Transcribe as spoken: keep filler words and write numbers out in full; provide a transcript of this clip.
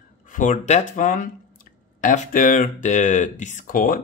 For that one, after the this code.